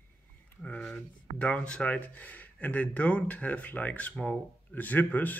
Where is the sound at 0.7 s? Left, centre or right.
Centre.